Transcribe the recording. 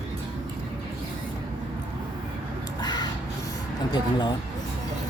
ทั้งเผ็ดทั้งร้อน